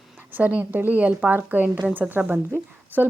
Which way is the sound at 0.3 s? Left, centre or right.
Right.